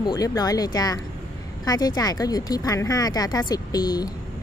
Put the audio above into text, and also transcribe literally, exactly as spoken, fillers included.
บุเรียบร้อยเลยจ้า ค่าใช้จ่ายก็อยู่ที่พันห้าจ้าถ้าสิบปี